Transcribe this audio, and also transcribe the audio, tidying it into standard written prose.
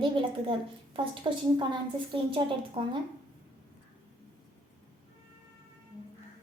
விளக்குக. First கொஸ்டினுக்கான answer screenshot எடுத்துக்கோங்க.